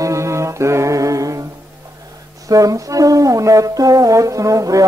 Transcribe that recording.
Să-mi spună toți nu vrea.